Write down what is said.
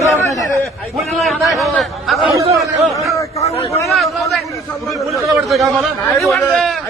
तुम्ही पोलिसाला वाटतंय का आम्हाला?